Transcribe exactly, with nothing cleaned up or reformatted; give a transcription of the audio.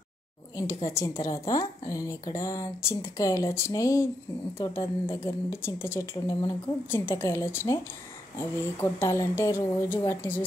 ఇంటికి వచ్చిన తర్వాత నేను ఇక్కడ చింతకాయలు వచ్చినాయి, తోట దగ్గర నుండి చింత చెట్లు ఉన్నాయి మనకు, చింతకాయలు వచ్చినాయి. అవి కొట్టాలంటే రోజు వాటిని చూసి.